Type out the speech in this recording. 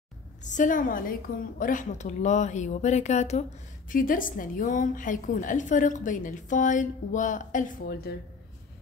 السلام عليكم ورحمة الله وبركاته. في درسنا اليوم حيكون الفرق بين ال file وال folder.